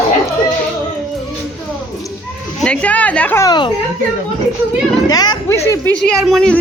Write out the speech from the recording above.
দেখছো, দেখো, দেখ পিসি, পিসি আর মনি।